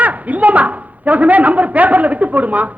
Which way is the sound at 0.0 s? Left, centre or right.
Right.